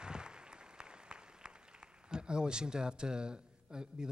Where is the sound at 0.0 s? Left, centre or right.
Centre.